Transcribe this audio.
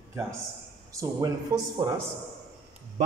Gas. So when phosphorus